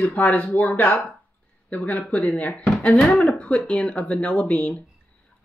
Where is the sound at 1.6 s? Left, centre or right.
Left.